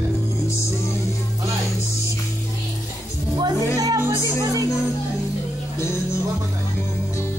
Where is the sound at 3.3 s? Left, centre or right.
Right.